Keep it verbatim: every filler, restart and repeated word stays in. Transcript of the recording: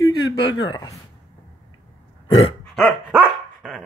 You just bugger off.